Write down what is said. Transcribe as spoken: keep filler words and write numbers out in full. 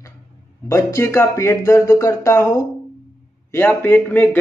बच्चे का पेट दर्द करता हो या पेट में।